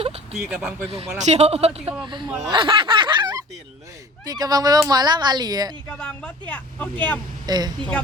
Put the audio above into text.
ตีกระบังไปเบิ่งหมอลำ เดี๋ยว ตีกระบังเบิ่งหมอลำ เต้นเลย ตีกระบังไปเบิ่งหมอลำอาหลี ตีกระบังบ่เตี้ยเอาแก้ม เออ ตีกระ